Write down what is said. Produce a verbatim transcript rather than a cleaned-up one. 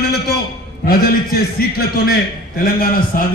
ప్రజలిచ్చే సీట్లతోనే Telangana సాధి.